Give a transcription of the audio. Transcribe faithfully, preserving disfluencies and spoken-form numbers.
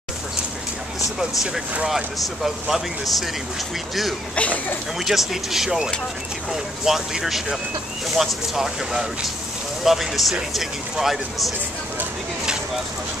This is about civic pride. This is about loving the city, which we do, and we just need to show it. And people want leadership that wants to talk about loving the city, taking pride in the city. Last question.